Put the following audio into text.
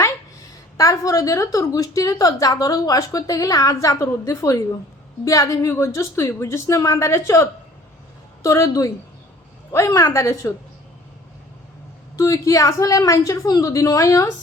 তারফরে দেরো তোর গুষ্টিরে তোর জাতরে ওয়াশ গইত্তে গেলে আঁর জাতর উদ্দি ফরিবো। বেয়াদবি গইজ্জস তুই, বুইজ্জস না মাদারেচোদ? তোরে দুই। ওই মাদারেচোদ। তুই কি আসলে মাইনষর ফুন্দদি ন আইয়স?